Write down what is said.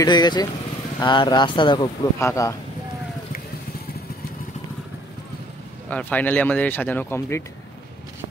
হয়ে গেছে। আর রাস্তা দেখো পুরো ফাঁকা। আর ফাইনালি আমাদের সাজানো কমপ্লিট।